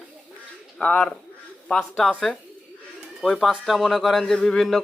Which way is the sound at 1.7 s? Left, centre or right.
Centre.